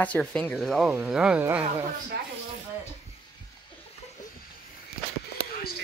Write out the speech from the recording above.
That's your fingers. Oh. Put them back a little bit.